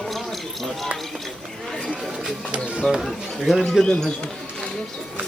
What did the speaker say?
এখানে লিখে দেন।